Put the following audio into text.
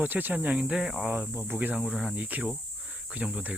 채취한 양인데 뭐 무게상으로는 한 2kg 그 정도 될.